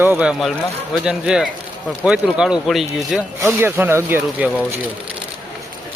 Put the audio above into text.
ભાઈ, માલમાં વજન છે પણ ફોતરું કાળું પડી ગયું છે. 1111 રૂપિયા ભાવ થયો.